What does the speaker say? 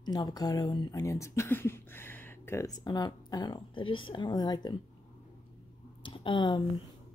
And avocado and onions. Because I don't know, I don't really like them.